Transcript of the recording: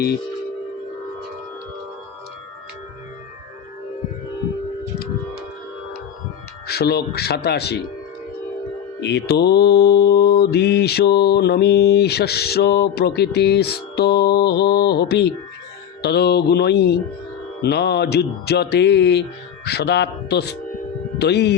শ্লোক 87। এতোদিশো নমিষস্য প্রকৃতিস্থোऽপি তদগুণৈ ন যুজ্যতে সদাত্মস্তৈ।